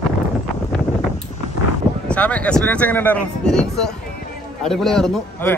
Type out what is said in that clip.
ശ്യാമേ, എക്സ്പീരിയൻസ് എങ്ങനെ ഉണ്ടായിരുന്നു? എക്സ്പീരിയൻസ് അടിപൊളിയായിരുന്നു.